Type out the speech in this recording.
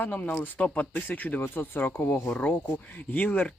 Станом на листопад 1940 року Гітлер.